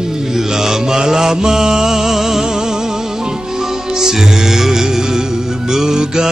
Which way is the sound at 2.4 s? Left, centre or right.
Centre.